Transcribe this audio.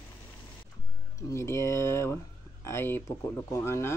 Ini dia air pokok dokong Ana.